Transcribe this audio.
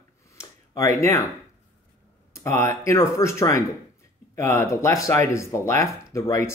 All right, now, in our first triangle, the left side is the left, the right